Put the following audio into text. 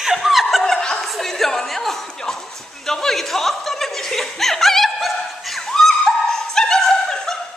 Jeg snudde meg ned, da. Ja, men da må jeg ta da med.